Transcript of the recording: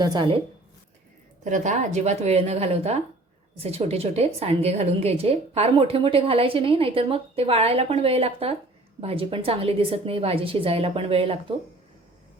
चालेल. तर आता अजिबात वेळ न घालवता असे छोटे छोटे सांडगे घालून घ्यायचे. फार मोठे मोठे घालायचे नाही, नाहीतर मग ते वाळायला पण वेळ लागतात, भाजी पण चांगली दिसत नाही, भाजी शिजायला पण वेळ लागतो.